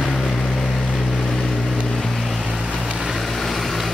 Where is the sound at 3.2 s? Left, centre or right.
Centre.